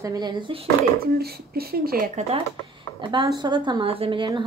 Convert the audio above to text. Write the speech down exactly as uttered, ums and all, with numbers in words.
Malzemelerinizi. Şimdi etim pişinceye kadar ben salata malzemelerini